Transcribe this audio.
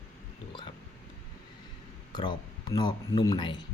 ดูครับ กรอบนอกนุ่มใน